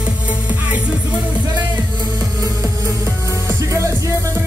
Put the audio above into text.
Hai sus mânuțele! Și gălăgie pentru